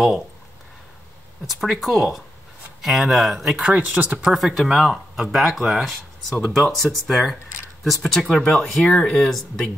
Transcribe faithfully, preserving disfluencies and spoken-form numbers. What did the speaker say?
Bolt. It's pretty cool. And uh, it creates just a perfect amount of backlash. So the belt sits there. This particular belt here is the